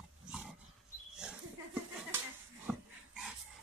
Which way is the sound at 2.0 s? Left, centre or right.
Centre.